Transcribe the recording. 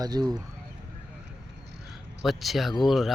બાજુ વચ્ચે આ ગોળ.